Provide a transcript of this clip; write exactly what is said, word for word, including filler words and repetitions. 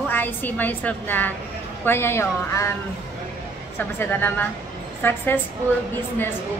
I see myself na, kuwan niya yo, um, sa maseta nama, successful business.